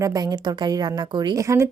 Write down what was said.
ব্যাঙের তরকারি রান্না করি। এখানে।